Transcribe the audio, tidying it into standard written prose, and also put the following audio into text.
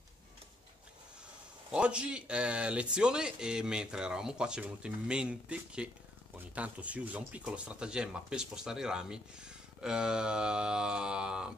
Oggi lezione, e mentre eravamo qua ci è venuto in mente che ogni tanto si usa un piccolo stratagemma per spostare i rami.